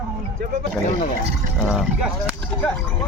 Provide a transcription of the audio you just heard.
ఆ.